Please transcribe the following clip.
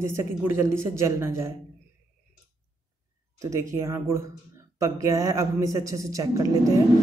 जिससे कि गुड़ जल्दी से जल ना जाए। तो देखिए यहाँ गुड़ पक गया है। अब हम इसे अच्छे से चेक कर लेते हैं।